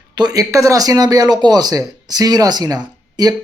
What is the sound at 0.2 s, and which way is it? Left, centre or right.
Speech, right.